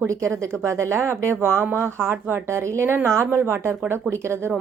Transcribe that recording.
குடிக்கிறதுக்கு பதிலாக அப்படியே வார்மாக ஹாட் வாட்டர் இல்லைன்னா நார்மல் வாட்டர் கூட குடிக்கிறது.